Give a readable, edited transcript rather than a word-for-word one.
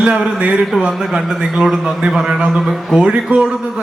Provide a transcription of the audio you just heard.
എല്ലാവരും നേരിട്ട് വന്ന് കണ്ട് നിങ്ങളോട് നന്ദി പറയണമെന്ന് കോഴിക്കോട് നിന്ന്.